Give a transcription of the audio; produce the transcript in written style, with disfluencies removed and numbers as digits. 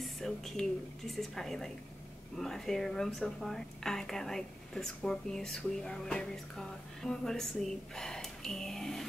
So cute. This is probably like my favorite room so far. I got like the Scorpion Suite or whatever it's called. I'm gonna go to sleep and